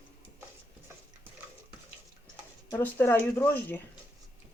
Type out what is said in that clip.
Розтираю дрожджі.